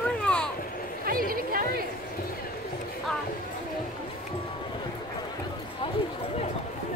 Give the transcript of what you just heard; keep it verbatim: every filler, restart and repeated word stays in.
How are you going to carry it?